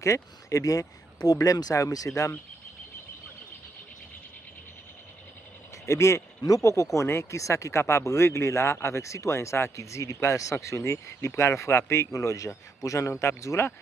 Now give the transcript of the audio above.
Ok? Ebyen, pwoblèm sa yo, mesye dam. Ebyen, nou poko konnen kisa ki kapab regle la avèk sitwayen sa ki di li pral sanksyone, li pral frape yon lòt jan. Pou jan nou t ap di w la.